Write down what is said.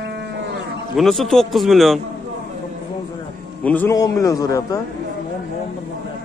Bunisi 9 million. Bunisini 10 million so'rayapti.